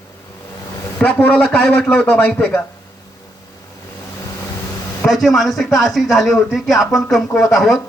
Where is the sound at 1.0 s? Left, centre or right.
Centre.